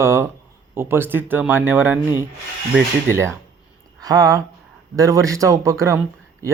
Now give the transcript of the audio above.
उपस्थित मान्यवरांनी भेटी दिल्या. हा दरवर्षीचा उपक्रम.